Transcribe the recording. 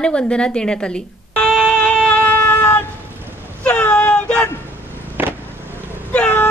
मानवंदना देण्यात आली.